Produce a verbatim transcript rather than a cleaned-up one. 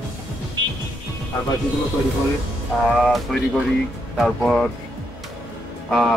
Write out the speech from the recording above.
আর বাকিগুলো তৈরি করে তৈরি করি। তারপর।